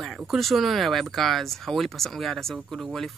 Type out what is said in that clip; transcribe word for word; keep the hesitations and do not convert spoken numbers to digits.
We could show no why because I only something we had, so we could only.